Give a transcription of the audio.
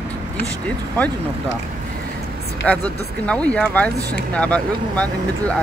Die steht heute noch da. Also das genaue Jahr weiß ich nicht mehr, aber irgendwann im Mittelalter.